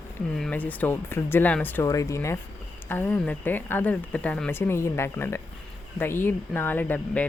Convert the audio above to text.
ഉമ്മച്ചി ഫ്രിഡ്ജിലാണ് സ്റ്റോർ ചെയ്തിരുന്നത്. അത് എന്നിട്ട് അതെടുത്തിട്ടാണ് ഉമ്മച്ചി നെയ്യ് ഉണ്ടാക്കുന്നത്. ഈ 4 ഡബ്ബയിൽ.